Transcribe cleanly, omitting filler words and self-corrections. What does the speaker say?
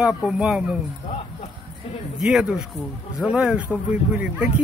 Папу, маму, дедушку. Желаю, чтобы вы были такие.